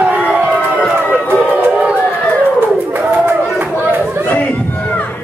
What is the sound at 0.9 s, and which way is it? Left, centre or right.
Run, right.